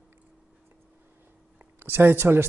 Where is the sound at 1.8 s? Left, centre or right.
Right.